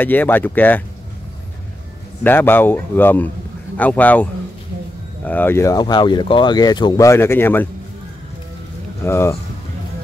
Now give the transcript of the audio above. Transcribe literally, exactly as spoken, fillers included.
Vé ba mươi k. Đá bao gồm áo phao, ờ, vậy là áo phao, vậy là có ghe xuồng bơi nè cả nhà mình. Ờ.